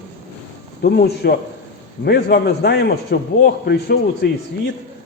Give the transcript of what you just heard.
Тому що ми з вами знаємо, що Бог прийшов у цей світ.